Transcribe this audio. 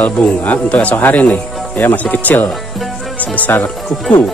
Bunga untuk esok hari nih ya, masih kecil sebesar kuku.